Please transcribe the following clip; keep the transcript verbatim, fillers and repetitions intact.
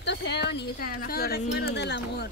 Esto se ve bonita, una Son recuerdos del amor.